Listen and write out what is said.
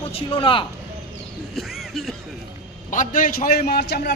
ছিল না। বাধ্য হয়ে 6 মার্চ আমরা।